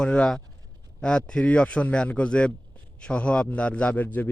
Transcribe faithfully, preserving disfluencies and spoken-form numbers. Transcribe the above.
বোনেরা, three option mancozeb সহ আপনার জাবের যে।